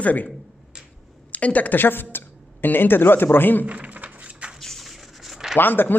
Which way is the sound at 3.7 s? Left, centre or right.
Right.